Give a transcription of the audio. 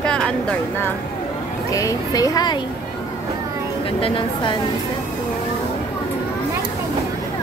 Ka-andar na. Okay, say hi. Ganda ng sunset. Oh.